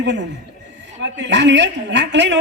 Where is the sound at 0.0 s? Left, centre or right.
Right.